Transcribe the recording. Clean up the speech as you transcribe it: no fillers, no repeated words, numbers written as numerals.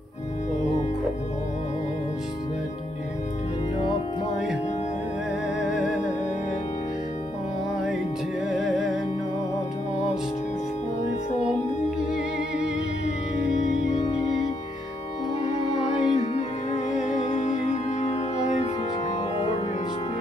O cross that lifted up my head, I dare not ask to fly from thee. I lay life's glorious